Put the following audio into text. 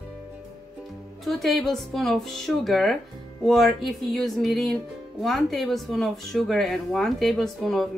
2 tablespoons of sugar, or if you use mirin, 1 tablespoon of sugar and 1 tablespoon of